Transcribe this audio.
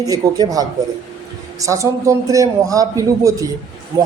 এককে ভাগ করে। শাসনতন্ত্রে মহাপিলুপতি।